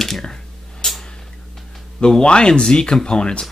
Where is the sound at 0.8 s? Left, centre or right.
Centre.